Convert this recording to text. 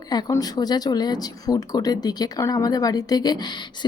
এখন সোজা চলে যাচ্ছি ফুড কোর্টের দিকে, কারণ আমাদের বাড়ি থেকে।